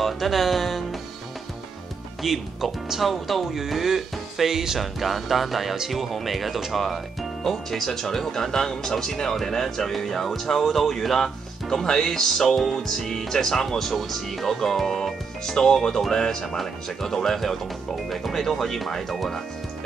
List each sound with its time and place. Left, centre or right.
0.0 s speech: centre
2.2 s speech: centre
7.4 s speech: centre